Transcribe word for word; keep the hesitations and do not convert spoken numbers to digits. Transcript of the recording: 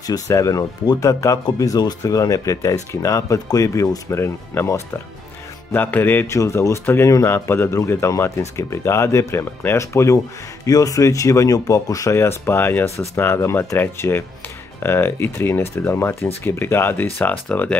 Severno od puta kako bi zaustavila neprijateljski napad koji je bio usmeren na Mostar. Dakle, riječ je o zaustavljanju napada druge Dalmatinske brigade prema Knežpolju i osujećivanju pokušaja spajanja sa snagama treće i trinaeste Dalmatinske brigade iz sastava.